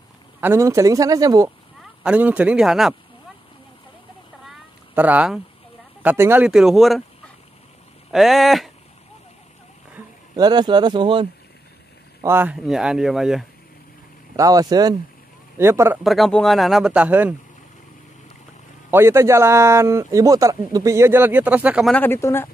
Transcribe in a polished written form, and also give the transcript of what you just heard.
Anu nyungceling sanesnya, Bu? Anu nyungceling di handap. Terang. Katingali ti luhur. Eh. Leres leres muhun. Wah, nyaan ieu mah ya. Raoseun. Ieu perkampunganana betaheun. Oh, ieu teh jalan Ibu dupi ieu jalan ieu terusna ka mana ka dituna?